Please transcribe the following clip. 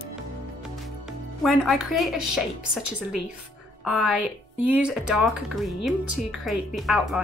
When I create a shape such as a leaf, I use a darker green to create the outline.